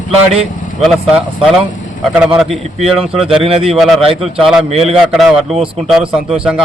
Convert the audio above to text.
కొట్లాడి ఇవాళ స్థలం అక్కడ మనకి ఇప్పియడం కూడా జరిగినది. ఇవాళ రైతులు చాలా మేలుగా అక్కడ వడ్లు పోసుకుంటారు సంతోషంగా.